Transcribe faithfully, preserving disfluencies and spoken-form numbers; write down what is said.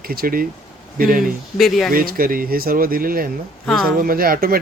खिचडी, biryani, biryani. Veg करी, हे सर्व दिलेले आहे ना. हे सर्व म्हणजे ऑटोमॅटिक.